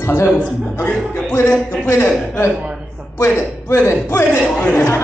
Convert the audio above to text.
다 잘 먹습니다. Okay, que puede, que puede. 네. Puede. Puede. Puede.